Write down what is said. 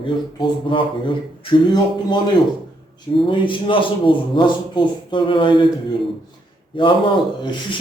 Toz bırakmıyor. Külü yok, dumanı yok. Şimdi bu içi nasıl bozulur, nasıl toz tutar ben hayret ediyorum. Ya ama şu